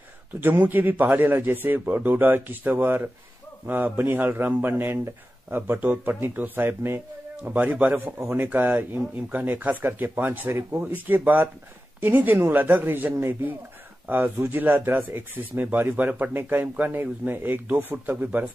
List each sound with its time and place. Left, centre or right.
0.4 s speech: right
8.2 s speech: right